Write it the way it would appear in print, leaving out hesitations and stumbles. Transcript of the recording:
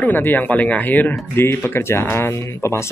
Baru nanti yang paling akhir di pekerjaan pemasangan.